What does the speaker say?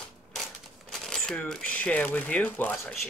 to share with you. Well, I say share.